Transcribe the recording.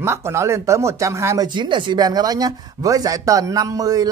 Max của nó lên tới 129 decibel các bác nhé. Với giải tần 55.